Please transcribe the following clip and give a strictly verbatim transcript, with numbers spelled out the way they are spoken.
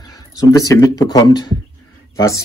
so ein bisschen mitbekommt, was